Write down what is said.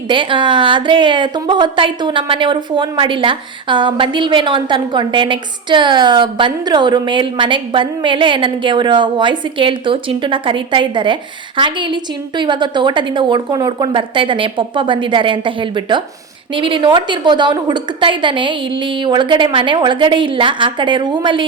ಇದ್ದೆ. ಆದರೆ ತುಂಬ ಹೊತ್ತಾಯಿತು, ನಮ್ಮ ಮನೆಯವರು ಫೋನ್ ಮಾಡಿಲ್ಲ, ಬಂದಿಲ್ವೇನೋ ಅಂತ ಅಂದ್ಕೊಂಡೆ. ನೆಕ್ಸ್ಟ್ ಬಂದರು ಅವರು. ಮನೆಗೆ ಬಂದ ಮೇಲೆ ನನಗೆ ಅವರ ವಾಯ್ಸ್ ಕೇಳ್ತು, ಚಿಂಟುನ ಕರೀತಾ ಇದ್ದಾರೆ. ಹಾಗೆ ಇಲ್ಲಿ ಚಿಂಟು ಇವಾಗ ತೋಟದಿಂದ ಓಡ್ಕೊಂಡು ಓಡ್ಕೊಂಡು ಬರ್ತಾ ಇದ್ದಾನೆ, ಪಪ್ಪ ಬಂದಿದ್ದಾರೆ ಅಂತ ಹೇಳಿಬಿಟ್ಟು. ನೀವಿಲ್ಲಿ ನೋಡ್ತಿರ್ಬೋದು, ಅವನು ಹುಡುಕ್ತಾ ಇದ್ದಾನೆ. ಇಲ್ಲಿ ಒಳಗಡೆ, ಮನೆ ಒಳಗಡೆ ಇಲ್ಲ, ಆ ಕಡೆ ರೂಮಲ್ಲಿ.